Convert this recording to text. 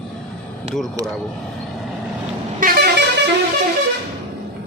দূর করাবো।